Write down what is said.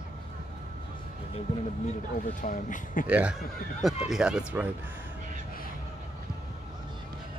They wouldn't have needed overtime. Yeah. Yeah, that's right.